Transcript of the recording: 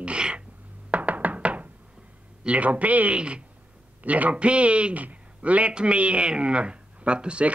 Little pig, little pig, let me in. But the